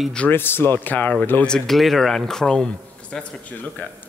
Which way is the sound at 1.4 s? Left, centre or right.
Centre.